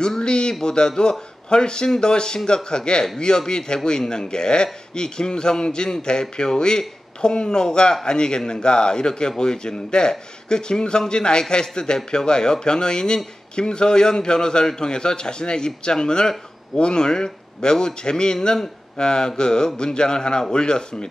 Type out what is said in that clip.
윤리보다도 훨씬 더 심각하게 위협이 되고 있는 게 이 김성진 대표의 폭로가 아니겠는가 이렇게 보여지는데, 그 김성진 아이카이스트 대표가요, 변호인인 김서연 변호사를 통해서 자신의 입장문을 오늘 매우 재미있는 그 문장을 하나 올렸습니다.